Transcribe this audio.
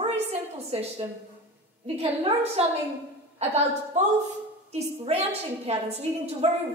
Very simple system. We can learn something about both these branching patterns leading to very